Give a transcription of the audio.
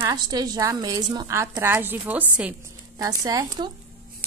Rastejar mesmo atrás de você, tá certo?